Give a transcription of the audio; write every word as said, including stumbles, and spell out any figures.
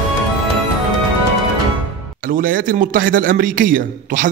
الولايات المتحدة الأمريكية تحذر.